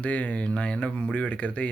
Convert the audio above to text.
நான் என்ன முடிவு எடுக்கிறது?